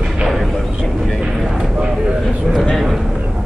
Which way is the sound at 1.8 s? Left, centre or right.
Centre.